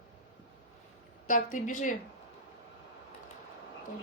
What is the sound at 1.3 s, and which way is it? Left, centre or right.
Speech, left.